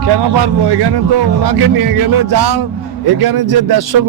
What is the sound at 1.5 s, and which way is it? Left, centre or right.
Speech, right.